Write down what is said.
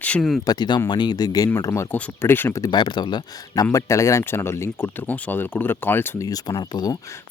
Prediction பற்றி தான் மணி இது கெயின் பண்ணுற மாதிரி இருக்கும். ஸோ ப்ரெடிக்ஷன் பற்றி பயப்பட தேவையில்ல. நம்ம டெலிகிராம் சேனலோட லிங்க் கொடுத்துருக்கோம். ஸோ அதில் கொடுக்குற கால்ஸ் வந்து யூஸ் பண்ணால் போதும்.